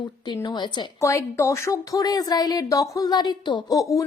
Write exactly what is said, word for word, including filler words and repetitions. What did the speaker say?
উত্তীর্ণ হয়েছে। কয়েক দশক ধরে ইসরায়েলের দখলদারিত্ব ও।